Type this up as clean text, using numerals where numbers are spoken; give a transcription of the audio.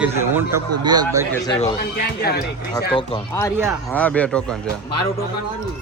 છે. હું ને ટપુ બે જ બાકી છે હવે. આ ટોકન. હા, બે ટોકન છે. મારું ટોકન.